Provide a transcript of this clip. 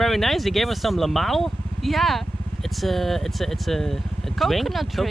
Very nice. They gave us some lemang. Yeah. It's a drink. Coconut drink.